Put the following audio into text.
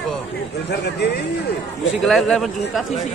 Busi galai lai ba jung ta thi si.